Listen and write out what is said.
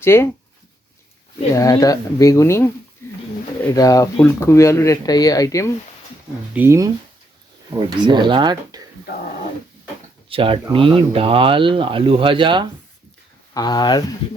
হচ্ছে এটা বেগুনি, এটা ফুলকপি আলুর একটা আইটেম, ডিম, স্যালাড, চাটনি, ডাল, আলু ভাজা আর।